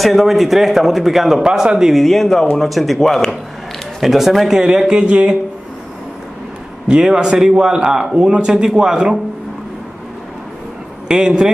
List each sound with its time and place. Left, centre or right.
0.0 s speech: centre
1.4 s a man's voice: centre
2.0 s speech: centre
4.6 s a man's voice: centre
6.9 s a man's voice: centre
11.1 s a man's voice: centre